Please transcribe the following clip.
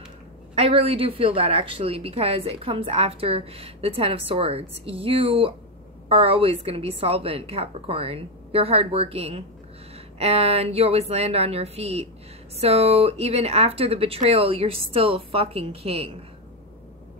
I really do feel that, actually, because it comes after the Ten of Swords. You are always going to be solvent, Capricorn. You're hardworking and you always land on your feet. So even after the betrayal, you're still a fucking king.